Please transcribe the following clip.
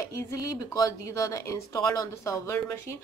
easily because these are the installed on the server machine.